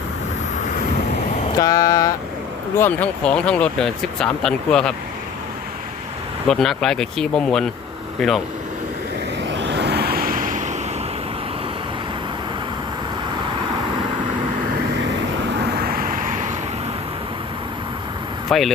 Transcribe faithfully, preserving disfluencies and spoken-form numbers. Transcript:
การ่วมทั้งของทั้งรถเนี่ยสิบสามตันกว่าครับ รถหนักหลายก็ขี่บ่มวนพี่น้อง ไฟ